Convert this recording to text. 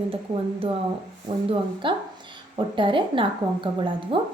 ಪ್ರತಿಯೊಂದಕ್ಕೂ ಒಂದು ಒಂದು ಅಂಕ, ಒಟ್ಟಾರೆ 4 ಅಂಕಗಳಾದವು.